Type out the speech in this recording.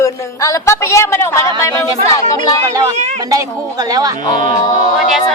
อ่ะแล้วป้าไปแยกมันออกมาทำไมมันอุตส่าห์กำลัง กันแล้วอ่ะมันได้คู่กันแล้วอ่ะ วันนี้